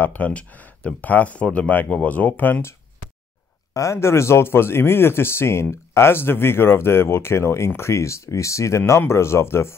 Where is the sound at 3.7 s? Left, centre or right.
Left.